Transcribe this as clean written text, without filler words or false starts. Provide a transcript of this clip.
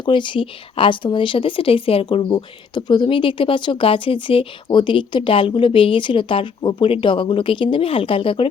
করেছি আজ তোমাদের সাথে সেটাই শেয়ার করব। তো প্রথমেই দেখতে পাচ্ছ গাছের যে অতিরিক্ত ডালগুলো বেরিয়েছিল তার ওপরের ডগাগুলোকে কিন্তু আমি হালকা হালকা করে।